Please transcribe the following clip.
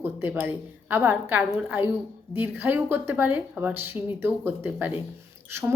করতে পারে। আবার কারোর আয়ু দীর্ঘায়ু করতে পারে, আবার সীমিতও করতে পারে।